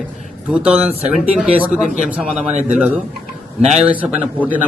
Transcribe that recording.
2017 కేసుకు దీనికి ఏం సంబంధం అనేది తెలియదు. న్యాయ వ్యవస్థ పైన పూర్తి.